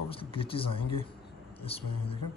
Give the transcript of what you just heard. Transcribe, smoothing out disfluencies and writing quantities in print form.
Glitches आएंगे इसमें, देखें।